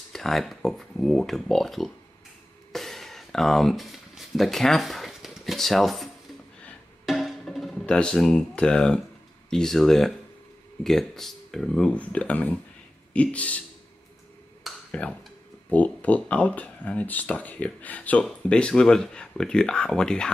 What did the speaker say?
Type of water bottle. The cap itself doesn't easily get removed. I mean, it's, well, pull out and it's stuck here. So basically what you have